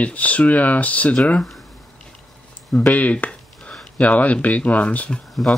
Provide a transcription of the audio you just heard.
Mitsuya Cedar. Big. Yeah, I like big ones.